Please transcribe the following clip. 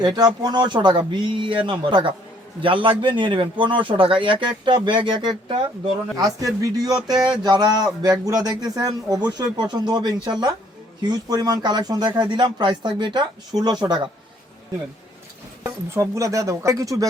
এটা 1500 টাকা, BA number টাকা। যার লাগবে নিয়ে নেবেন, 1500 টাকা। এক একটা ব্যাগ এক একটা ধরনের। আজকের ভিডিওতে যারা ব্যাগগুলা দেখতেছেন অবশ্যই পছন্দ হবে ইনশাল্লাহ। হিউজ পরিমাণ কালেকশন দেখাই দিলাম। প্রাইস থাকবে এটা 1600 টাকা। নেবেন। সবগুলা দেওয়া দেবো কিছু।